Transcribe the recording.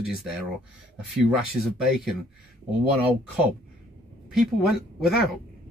There, or a few rashers of bacon, or one old cob. People went without.